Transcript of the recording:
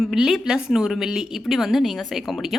Milli plus 100 milli இப்படி வந்து நீங்கள் சேர்க்க முடியும்.